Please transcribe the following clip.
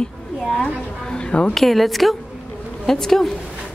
Yeah. Okay, let's go. Let's go.